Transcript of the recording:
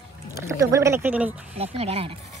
ଟୁବୁଲ ଗୋଟେ leg piece ଦେଇଛି। Leg piece ନଡ଼ିଆ ନା ଏଟା।